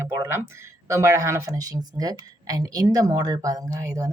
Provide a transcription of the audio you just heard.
போடலாம். ரொம்ப அழகான ஃபினிஷிங்ஸுங்க. அண்ட் இந்த மாடல் பாருங்க, இது வந்து.